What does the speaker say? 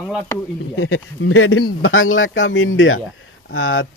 Bangla to India. Made in Bangla cum India.